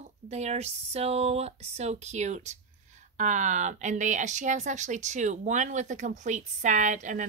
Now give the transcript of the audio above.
They are so, so cute. And she has actually two, one with a complete set, and then